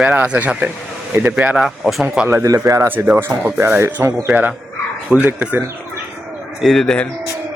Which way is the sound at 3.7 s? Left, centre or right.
Right.